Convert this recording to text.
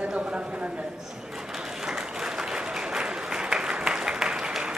ありがとうございます。